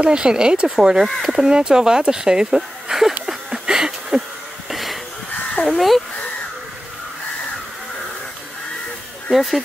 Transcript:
Alleen geen eten voor haar. Ik heb haar net wel water gegeven. Ga je mee? Durf je